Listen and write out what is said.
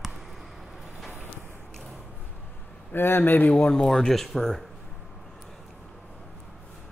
And maybe one more just for